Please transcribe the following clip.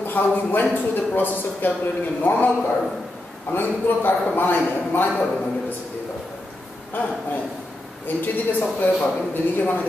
How we went through the process of calculating a normal curve. আমরা কিন্তু পুরো কার্ভটা বানাইনি, আপনি বানাইতে পারবেন না ডেটা সেট দিয়ে কার্ভটা। হ্যাঁ, মানে এন্ট্রি দিলে সফটওয়্যার পাবেন, কিন্তু নিজে বানাইতে।